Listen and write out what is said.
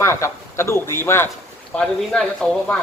มากครับ กระดูกดีมากควายตัวนี้น่าจะโตมากๆ